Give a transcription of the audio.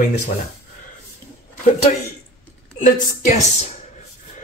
This one out. Let's guess.